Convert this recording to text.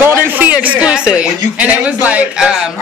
Golden Fee exclusive. And it was like,